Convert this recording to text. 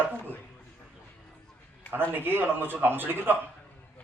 ஆனா இன்னைக்கு நம்ம சொல்லிக்கிட்டோம்.